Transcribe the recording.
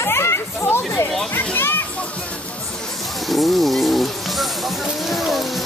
Ooh.